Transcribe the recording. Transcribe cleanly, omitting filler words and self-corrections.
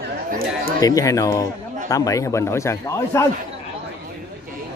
Điểm cho hai nồ 8-7, hai bên đổi sân. Đổi sân.